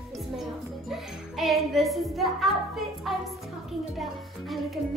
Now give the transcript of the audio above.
This is my outfit. And this is the outfit I was talking about. I look amazing.